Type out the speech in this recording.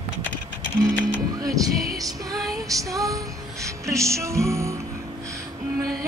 Уходи из моих снов, прошу.